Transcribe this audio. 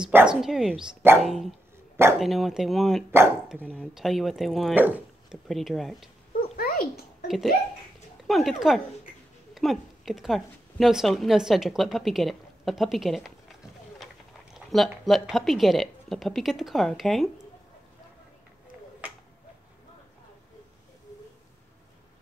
Boston Terriers. They know what they want. They're going to tell you what they want. They're pretty direct. Come on, get the car. Come on, get the car. No, Cedric, let Puppy get it. Let Puppy get it. Let Puppy get it. Let Puppy get the car, okay?